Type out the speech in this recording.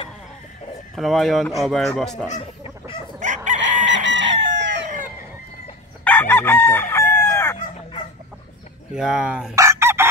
Kalawayon over Boston. So, yan po. Yan.